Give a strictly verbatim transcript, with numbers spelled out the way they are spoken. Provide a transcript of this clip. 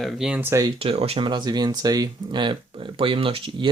więcej czy osiem razy więcej pojemności.